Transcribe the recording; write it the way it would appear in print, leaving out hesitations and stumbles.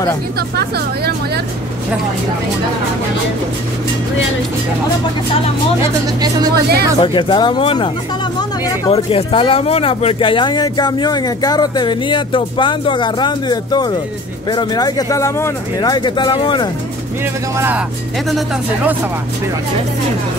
El quinto paso, ir a moler. Ahora porque está la mona. Porque está la mona. Porque está la mona, porque allá en el camión, en el carro te venía topando, agarrando y de todo. Pero mira ahí que está la mona, mira ahí que está la mona. Mire, camarada, esta no es tan celosa, va. Pero aquí es.